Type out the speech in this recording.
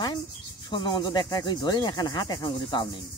সুন্দর মতো একটা করে ধরিম, এখান হাত এখান করে পাও নেই।